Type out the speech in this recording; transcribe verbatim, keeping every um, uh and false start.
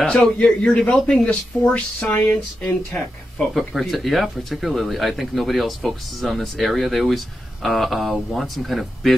So you're, you're developing this for science and tech folk. But parti- yeah, particularly. I think nobody else focuses on this area. They always uh, uh, want some kind of business.